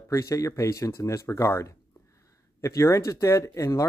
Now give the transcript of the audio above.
Appreciate your patience in this regard. If you're interested in learning